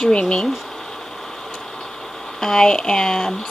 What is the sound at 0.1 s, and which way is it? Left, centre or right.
Speech, left.